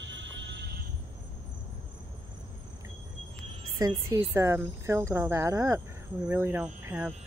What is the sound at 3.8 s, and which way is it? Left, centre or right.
Speech, centre.